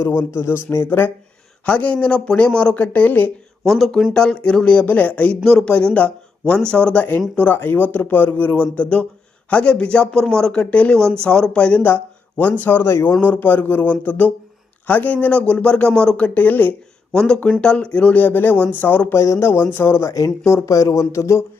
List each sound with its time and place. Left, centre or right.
0.0 s speech: left
1.6 s speech: left
3.7 s speech: centre
4.1 s speech: centre
5.4 s speech: centre
5.7 s speech: centre
17.2 s speech: centre
19.1 s speech: left
19.4 s speech: left
20.7 s speech: left